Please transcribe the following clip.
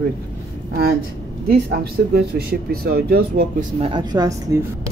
And this, I'm still going to shape it, so I'll just work with my actual sleeve.